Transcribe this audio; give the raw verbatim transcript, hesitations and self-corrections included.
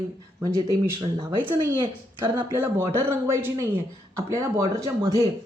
म्हणजे ते मिश्रण लावायचं नाही आहे, कारण आपल्याला बॉर्डर रंगवायची नाही आहे. आपल्याला बॉर्डरच्या मध्ये.